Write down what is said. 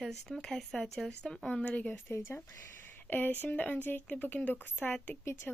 Çalıştım, kaç saat çalıştım onları göstereceğim. Şimdi öncelikle bugün 9 saatlik bir